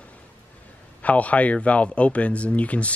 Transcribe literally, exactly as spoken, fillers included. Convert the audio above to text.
How high your valve opens, and you can see.